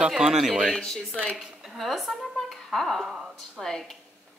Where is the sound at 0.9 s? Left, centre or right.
Centre.